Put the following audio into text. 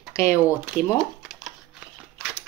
Che è ottimo.